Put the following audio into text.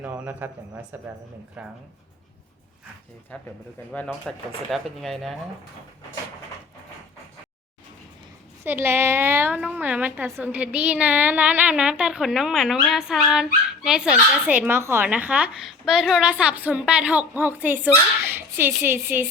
น้องนะครับ อย่างน้อยสัปดาห์ละหนึ่งครั้ง โอเคครับ เดี๋ยวมาดูกันว่าน้องตัดขนเสร็จแล้วเป็นยังไงนะ เสร็จแล้วน้องหมามาตัดทรงเท็ดดี้นะ ร้านอาบน้ำตัดขนน้องหมาน้องแมวซอนในสวนเกษตรมขอนะคะ เบอร์โทรศัพท์ 0866404444